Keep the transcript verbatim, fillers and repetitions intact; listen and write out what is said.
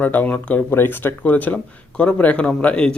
Download করার পরে extract করেছিলাম, করার পরে এখন আমরা এই যে।